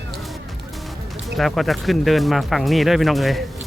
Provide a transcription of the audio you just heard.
แล้วก็จะขึ้นเดินมาฝั่งนี้เลยพี่น้องเอ๋ย